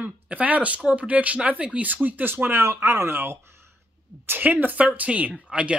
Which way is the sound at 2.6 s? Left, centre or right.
Right.